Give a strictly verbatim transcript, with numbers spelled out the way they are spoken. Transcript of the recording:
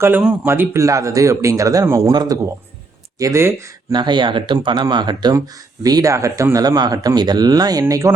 மதிப்பில்லாதது அப்படிங்கிறத நம்ம உணர்ந்துக்குவோம். எது நகையாகட்டும், பணமாகட்டும், வீடாகட்டும், நிலமாகட்டும், இதெல்லாம் என்றைக்கும்.